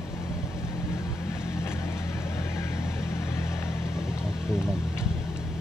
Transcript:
Ito man.